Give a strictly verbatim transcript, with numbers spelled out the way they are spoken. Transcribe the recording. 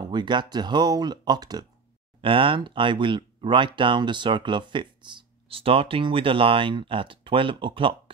We got the whole octave. And I will write down the circle of fifths, starting with a line at twelve o'clock.